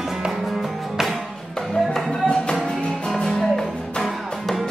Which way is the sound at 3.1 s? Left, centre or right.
Centre.